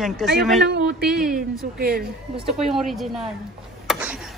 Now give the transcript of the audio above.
Ayoko Kasi may ng utin, Sukil. Gusto ko yung original.